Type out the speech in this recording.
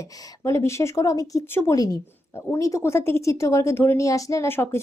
বলে বিশ্বাস করো আমি কিচ্ছু বলিনি, উনি তো কোথা থেকে চিত্রকরকে ধরে নিয়ে আসলেন আর সব কিছু।